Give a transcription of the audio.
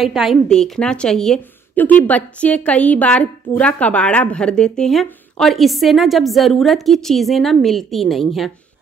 Time देखना चाहिए, क्योंकि बच्चे कई बार पूरा कबाड़ा भर देते हैं और इससे ना जब ज़रूरत की चीज़ें ना मिलती नहीं हैं।